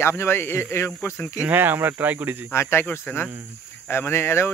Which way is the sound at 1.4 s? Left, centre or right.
Right.